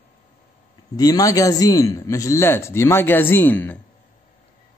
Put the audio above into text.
Des magazines، مجلات، des magazines.